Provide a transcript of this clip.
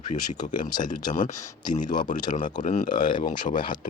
প্রিয় শিক্ষক এম সাইদুজ্জামান, তিনি দোয়া পরিচালনা করেন এবং সবাই হাত।